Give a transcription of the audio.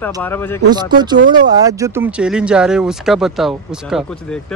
था 12 बजे के बाद। उसको छोड़ो, आज जो तुम चैलेंज आ रहे हो उसका बताओ। उसका कुछ देखते।